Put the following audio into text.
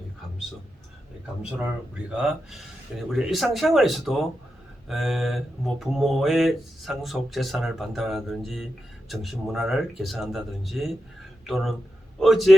감수. 감수를 우리가 우리 일상생활에서도 뭐 부모의 상속 재산을 받는다든지 정신문화를 개선한다든지 또는 어제.